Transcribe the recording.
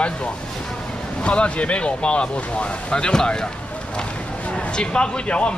安怎？透早一个买5包啦，无线啦，台中来啦。一包几条我毋。